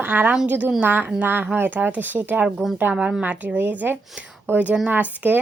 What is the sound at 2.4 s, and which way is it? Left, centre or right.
Speech, centre.